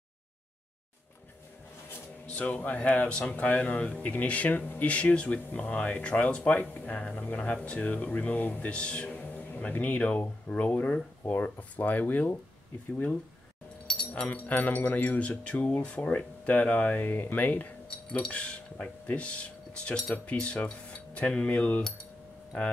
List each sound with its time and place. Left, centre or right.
2.2 s speech: left
13.8 s keys jangling: left
14.5 s speech: left
17.8 s speech: centre